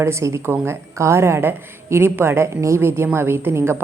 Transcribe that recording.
செய்துக்கோங்க. கார அடை, இனிப்பு அடை நெய்வேத்தியமாக வைத்து நீங்கள்.